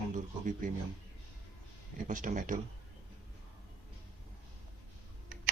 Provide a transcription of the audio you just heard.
সুন্দর, খুবই প্রিমিয়াম। এ পাশটা মেটাল।